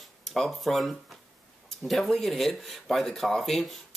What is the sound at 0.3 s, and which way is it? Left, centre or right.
Speech, centre.